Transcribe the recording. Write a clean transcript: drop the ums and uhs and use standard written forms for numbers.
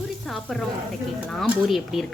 பூரி சாப்பிட்றவங்ககிட்ட கேட்கலாம், பூரி எப்படி இருக்கு.